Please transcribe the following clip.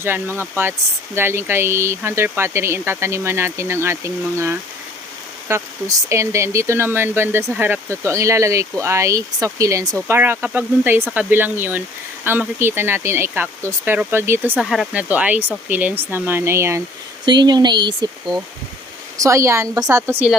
Dyan, mga pots galing kay Hunter Pottery and tataniman natin ng ating mga cactus. And then, dito naman banda sa harap na to, ang ilalagay ko ay succulent. So, para kapag dun tayo sa kabilang yun, ang makikita natin ay cactus. Pero pag dito sa harap na to ay succulents naman. Ayan. So, yun yung naisip ko. So, ayan, basa to sila.